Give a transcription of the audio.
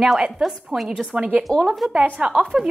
Now at this point, you just want to get all of the batter off of